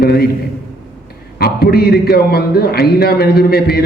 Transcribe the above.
இல்லை. அப்படி இருக்க வந்து ஐநா மனித உரிமை.